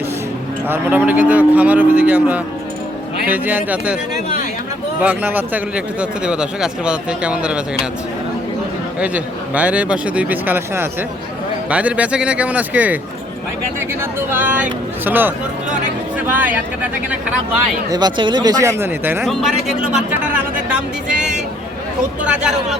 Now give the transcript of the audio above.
আর মোটামুটি কিন্তু খামারের দিকে আমরা ফ্রিজিয়ান জাতের বকনা বাচ্চাগুলির একটু তথ্য দেবো দর্শক, আজকের বাজার থেকে কেমন দরে বেচা কিনা আছে। এই যে বাইরে পাশে দুই পিস কালেকশন আছে। ভাইদের বেচা কিনা কেমন আজকে? ভাই বেচা কেনা তো ভাই চলো। গরুগুলো অনেক উঠছে ভাই, আজকে বেচা কেনা খারাপ ভাই। এই বাচ্চাগুলি বেশি আমদানি, তাই না? সোমবারে যেগুলো বাচ্চাটার আমাদের দাম দিছে 70,000, ওগুলো।